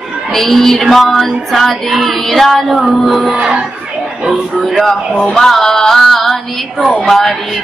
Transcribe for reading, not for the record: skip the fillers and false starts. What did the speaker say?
নির্মল চাঁদের আলো, ওগো রহমান তোমারি।